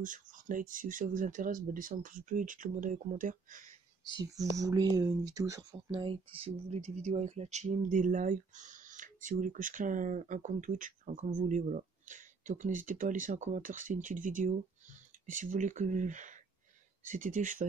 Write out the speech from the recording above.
Sur Fortnite. Si ça vous intéresse, bah, laissez un pouce bleu et dites-le moi dans les commentaires. Si vous voulez une vidéo sur Fortnite, si vous voulez des vidéos avec la team, des lives, si vous voulez que je crée un compte Twitch, enfin comme vous voulez, voilà. Donc n'hésitez pas à laisser un commentaire si c'est une petite vidéo. Et si vous voulez que cet été je fasse